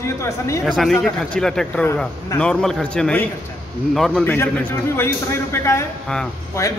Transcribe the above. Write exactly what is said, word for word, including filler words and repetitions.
ये तो ऐसा नहीं है, ऐसा नहीं कि खर्चीला ट्रैक्टर होगा, नॉर्मल खर्चे में ही, नॉर्मल मेंटेनेंस में भी वही उतना ही रुपए का है। हाँ। ऑयल।